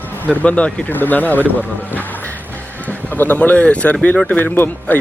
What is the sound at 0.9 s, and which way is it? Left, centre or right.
Speech, left.